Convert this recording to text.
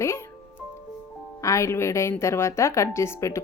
Oil వేడైన తర్వాత cut చేసి పెట్టు.